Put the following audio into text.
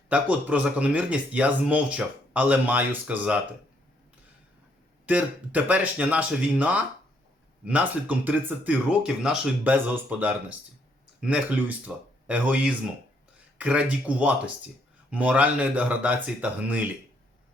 Так от, про закономірність я змовчав, але маю сказати. Теперішня наша війна наслідком 30 років нашої безгосподарності, нехлюйства, егоїзму, крадікуватості, моральної деградації та гнилі.